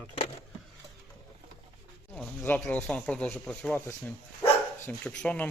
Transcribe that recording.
Ну, завтра Руслан продовжить працювати з ним, з цим капюшоном.